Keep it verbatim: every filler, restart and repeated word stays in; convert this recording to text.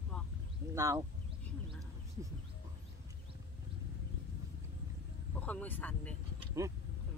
หนาว พวกคนมือสั่นเลย หึ